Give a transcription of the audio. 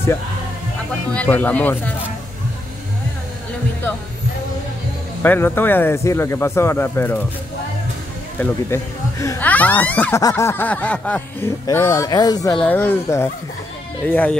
Por el amor. Lo invitó. Pero no te voy a decir lo que pasó, ¿verdad? Pero te lo quité. Eso le gusta.